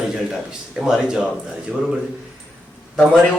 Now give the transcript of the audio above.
Result આપીશ, એ મારી જવાબદારી છે, બરોબર છે? તમારે એવું.